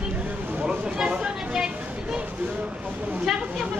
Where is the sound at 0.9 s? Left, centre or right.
Centre.